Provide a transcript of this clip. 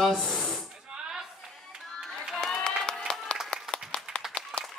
ます。